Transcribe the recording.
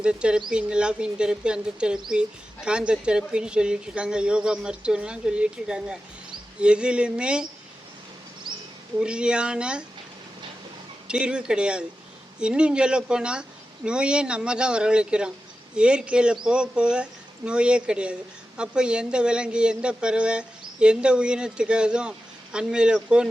இந்த தெரப்பி, இந்த லாஃபிங் தெரப்பி, அந்த தெரப்பி, காந்த தெரப்பின்னு சொல்லிகிட்ருக்காங்க, யோகா மருத்துவம்லாம் சொல்லிகிட்ருக்காங்க. எதிலுமே உறுதியான தீர்வு கிடையாது. இன்னும் சொல்லப்போனால் நோயே நம்ம தான் வரவழைக்கிறோம். இயற்கையில் போக போக நோயே கிடையாது. அப்போ எந்த விலங்கு, எந்த பறவை, எந்த உயிரினத்துக்காகவும் அண்மையில்.